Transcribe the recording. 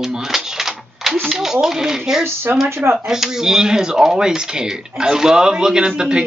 Much. He's so old and he cares so much about everyone. He has always cared. I love looking at the pictures.